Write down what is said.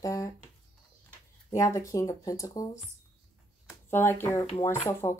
That. We have the King of Pentacles. I feel like you're more so focused.